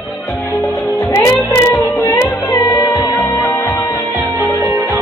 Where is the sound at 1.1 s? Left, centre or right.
Left.